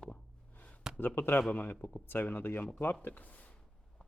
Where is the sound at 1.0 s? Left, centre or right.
Left.